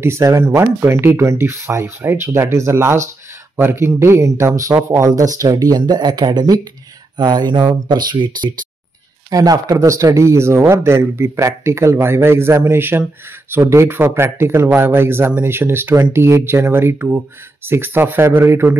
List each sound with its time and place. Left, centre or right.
0.0 s speech: right
7.2 s a sound: right
7.9 s speech: right
9.3 s speech: right